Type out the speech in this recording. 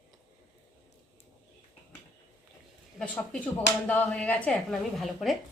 এবার সব কিছু উপকরণ দেওয়া হয়ে গেছে, এখন আমি ভালো করে।